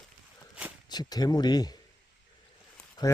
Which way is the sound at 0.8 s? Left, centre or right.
Left.